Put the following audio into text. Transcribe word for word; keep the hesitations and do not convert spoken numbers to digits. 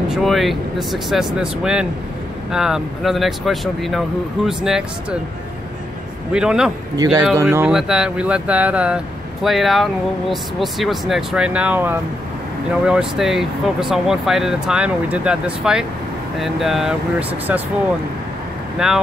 Enjoy the success of this win. Um, I know the next question will be, you know, who, who's next? And we don't know. You guys don't know. we, We let that we let that uh, play it out, and we'll we'll we'll see what's next. Right now, um, you know, we always stay focused on one fight at a time, and we did that this fight, and uh, we were successful. And now.